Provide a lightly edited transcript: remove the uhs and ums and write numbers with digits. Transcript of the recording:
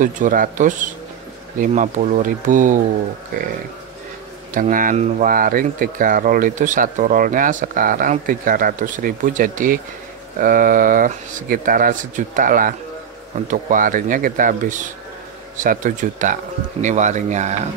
750.000. Oke. Dengan waring 3 roll itu satu rollnya sekarang 300.000, jadi sekitaran sejuta lah. Untuk waringnya kita habis 1 juta. Ini waringnya.